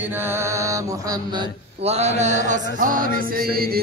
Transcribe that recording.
محمد وعلى أصحاب سيدنا.